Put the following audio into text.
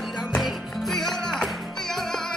Mírame, fíjala, fíjala.